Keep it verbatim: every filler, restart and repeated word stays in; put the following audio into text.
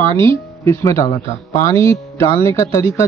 पानी इसमें डाला था। पानी डालने का तरीका।